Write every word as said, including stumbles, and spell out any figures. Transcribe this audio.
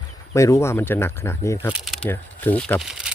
ไม่รู้ว่ามันจะหนักขนาดนี้ครับเนี่ยถึงกับ